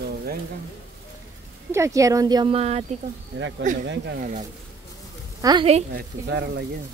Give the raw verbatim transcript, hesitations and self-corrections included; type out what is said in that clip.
Cuando vengan. Yo quiero un diomático. Mira, cuando vengan a la... Ah, sí. A estuzarla allí.